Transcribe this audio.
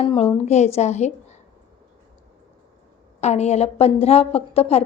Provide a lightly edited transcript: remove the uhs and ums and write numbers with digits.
मळून घ्यायचं आहे आणि याला 15 फक्त फार.